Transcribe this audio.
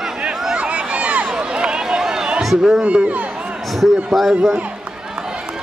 Segundo, Sofia Paiva.